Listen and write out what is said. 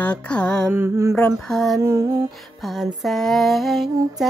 คำรำพันผ่านแสงจั